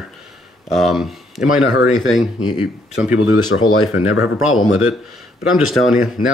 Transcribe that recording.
It might not hurt anything. Some people do this their whole life and never have a problem with it, but I'm just telling you, now.